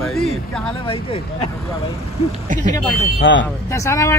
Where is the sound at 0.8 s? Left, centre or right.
Left.